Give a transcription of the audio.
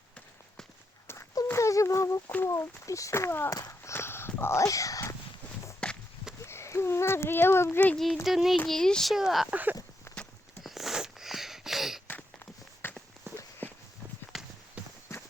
Там дуже мало кров пішла. Ой. Надо, я вже їй до неї йшла.